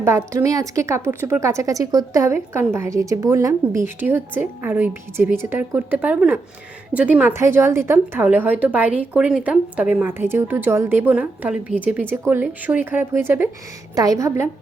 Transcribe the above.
বাথরুমে আজকে কাপড় চোপড় কাছাকাছি করতে হবে, কারণ বাইরে যে বললাম বৃষ্টি হচ্ছে, আর ওই ভিজে ভিজে তো আর করতে পারবো না। যদি মাথায় জল দিতাম তাহলে হয়তো বাইরেই করে নিতাম, তবে মাথায় যেহেতু জল দেবো না তাহলে ভিজে ভিজে করলে শরীর খারাপ হয়ে যাবে, তাই ভাবলাম।